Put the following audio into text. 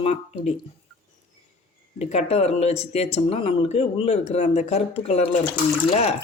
இப்படி இப்படி கட்டை விரலில் வச்சு தேய்ச்சோம்னா நம்மளுக்கு உள்ளே இருக்கிற அந்த கருப்பு கலரில் இருக்கும் இல்லைங்களா?